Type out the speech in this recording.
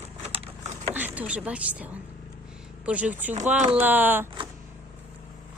А теж, бачите, он поживцювала.